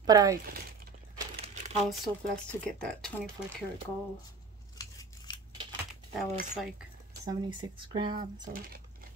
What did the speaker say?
But I was so blessed to get that 24 karat gold. That was like 76 grams. So.